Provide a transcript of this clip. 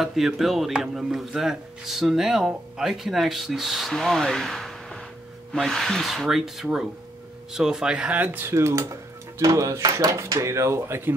The ability, I'm going to move that. So now I can actually slide my piece right through. So if I had to do a shelf dado, I can